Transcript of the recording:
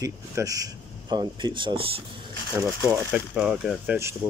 Deep dish pan pizzas, and we've got a big bag of vegetable.